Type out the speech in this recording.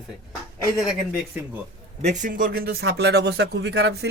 এই যে দেখেন বেক্সিমকো, বেক্সিমকোর কিন্তু সাপ্লাইয়ের অবস্থা খুবই খারাপ ছিল।